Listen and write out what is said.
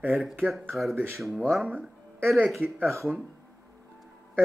Erkek kardeşin var mı? Eleki ehun.